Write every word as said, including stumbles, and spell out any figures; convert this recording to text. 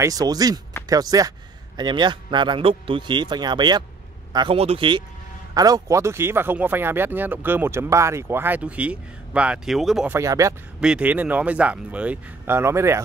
Máy số zin theo xe anh em nhé, na răng đúc, túi khí, phanh a bê ét. À không có túi khí. À đâu, có túi khí và không có phanh a bê ét nhé. Động cơ một chấm ba thì có hai túi khí và thiếu cái bộ phanh a bê ét. Vì thế nên nó mới giảm với à, nó mới rẻ.